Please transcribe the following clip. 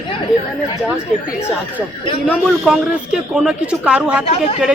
এখানে জাস্ট একটি চা চক্র। তৃণমূল কংগ্রেসকে কোনো কিছু কারু হাত থেকে কেড়ে।